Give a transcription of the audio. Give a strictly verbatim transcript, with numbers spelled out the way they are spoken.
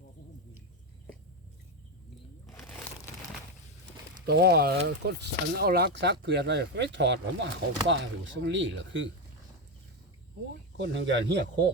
ตัวคนอันเอาลักซักเกลืออะไรไปถอดออกมาเขาป้าอยู่สำลีล่ะคือ โอ้ยคนทางยานเหี้ยโค